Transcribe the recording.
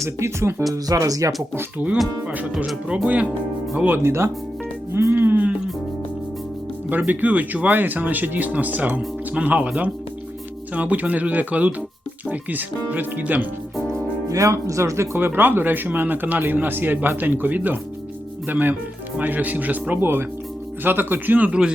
За піцу. Зараз я покуштую. Паша теж пробує. Голодний, да? Барбекю відчувається, наче дійсно з цього, з мангала, да? Це, мабуть, вони туди кладуть якийсь жидкий дим. Я завжди, коли брав, до речі, у мене на каналі у нас є багатенько відео, де ми майже всі вже спробували. За таку ціну, друзі.